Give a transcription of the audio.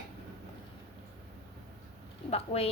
บักเว